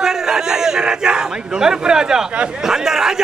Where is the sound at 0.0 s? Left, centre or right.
Centre.